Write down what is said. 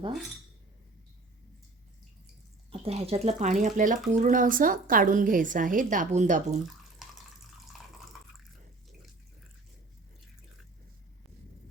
आता ह्याच्यातलं पाणी आपल्याला पूर्ण असं काढून घ्यायचं आहे दाबून दाबून.